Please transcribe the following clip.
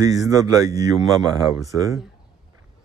It's not like your mama house, eh? Yeah.